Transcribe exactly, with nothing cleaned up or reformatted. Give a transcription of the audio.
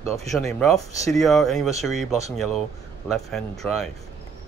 The official name, Ralph C D R Anniversary Blossom Yellow Left Hand Drive.